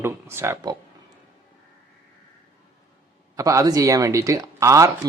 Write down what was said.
Swap ആവും. അപ്പോൾ അത് ചെയ്യാൻ വേണ്ടിയിട്ട് ആർ.